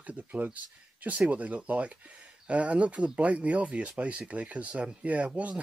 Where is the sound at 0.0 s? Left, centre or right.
Right.